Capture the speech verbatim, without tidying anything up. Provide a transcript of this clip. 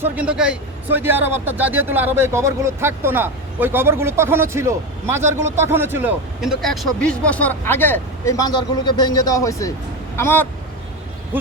কিন্তু এই সৌদি আরব অর্থাৎ জাজিরাতুল আরবে এই কবরগুলো থাকতো না। ওই কবরগুলো তখনও ছিল, মাজারগুলো তখনও ছিল, কিন্তু একশো বিশ বছর আগে এই মাজারগুলোকে ভেঙে দেওয়া হয়েছে। আমার।